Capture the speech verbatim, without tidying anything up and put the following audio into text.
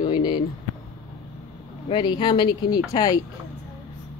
Join in. Ready, how many can you take?